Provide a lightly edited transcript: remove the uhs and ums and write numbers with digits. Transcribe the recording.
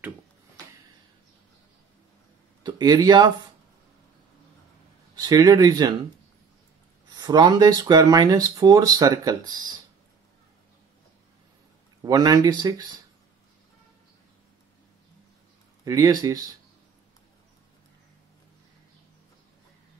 2. So area of shaded region from the square minus 4 circles 196, radius is.